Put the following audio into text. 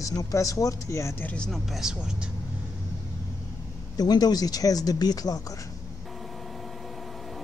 Is no password. Yeah, there is no password. The Windows, it has the BitLocker.